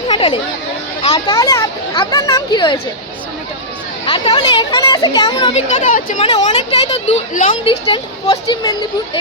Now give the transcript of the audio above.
ঘাটালে। আর তাহলে আপনার নাম কি রয়েছে? আর তাহলে এখানে এসে কেমন অভিজ্ঞতা হচ্ছে? মানে অনেকটাই তো লং ডিস্টেন্স, পশ্চিম মেদিনীপুর।